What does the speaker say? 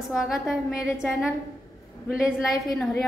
स्वागत है मेरे channel village life in Haryana.